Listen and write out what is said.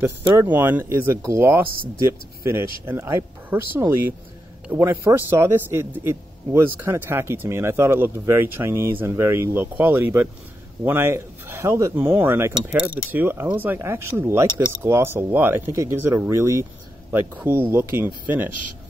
The third one is a gloss dipped finish, and I personally, when I first saw this, it was kind of tacky to me, and I thought it looked very Chinese and very low quality, but when I held it more and I compared the two, I was like, I actually like this gloss a lot. I think it gives it a really like cool looking finish.